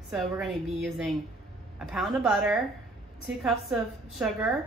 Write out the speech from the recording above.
So we're gonna be using a pound of butter, 2 cups of sugar.